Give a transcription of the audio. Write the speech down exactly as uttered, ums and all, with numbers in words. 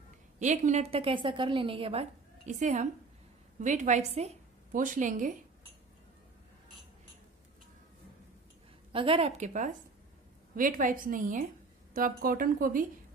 एक मिनट तक ऐसा कर लेने के बाद इसे हम वेट वाइप से पोंछ लेंगे। अगर आपके पास वेट वाइप्स नहीं है तो आप कॉटन को भी।